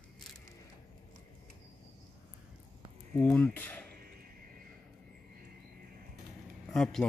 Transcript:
Und Upload.